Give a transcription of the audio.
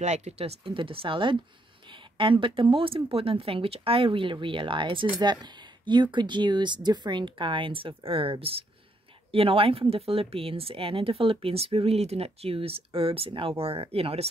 Like to toss into the salad. But the most important thing, which I really realize, is that you could use different kinds of herbs. You know, I'm from the Philippines, and in the Philippines, we really do not use herbs in our, you know, the